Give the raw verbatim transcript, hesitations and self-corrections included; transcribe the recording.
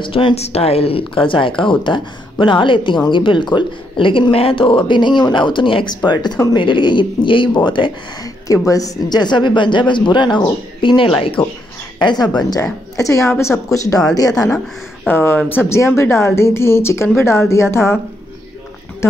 Restaurant style का जायका होता है, बना लेती होंगी बिल्कुल, लेकिन मैं तो अभी नहीं हूँ ना उतनी एक्सपर्ट, तो मेरे लिए यही बहुत है कि बस जैसा भी बन जाए, बस बुरा ना हो, पीने लायक हो, ऐसा बन जाए। अच्छा, यहाँ पे सब कुछ डाल दिया था ना, सब्जियाँ भी डाल दी थी, चिकन भी डाल दिया था। तो।